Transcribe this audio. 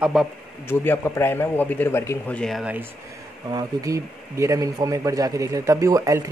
अब आप जो भी आपका प्राइम है वो अब इधर वर्किंग हो जाएगा गाइस, क्योंकि DRM info में एक बार जाके देख लेते, तब भी वो L3।